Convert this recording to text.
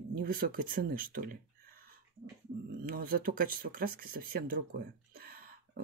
Невысокой цены, что ли. Но зато качество краски совсем другое.